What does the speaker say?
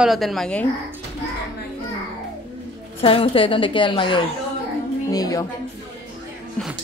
Los del Maguey. ¿Saben ustedes dónde queda el Maguey? Ni yo.